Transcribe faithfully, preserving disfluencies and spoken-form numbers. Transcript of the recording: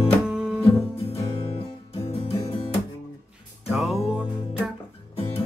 Down tap.